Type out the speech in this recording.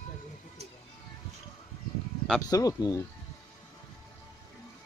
Absolutnie nie.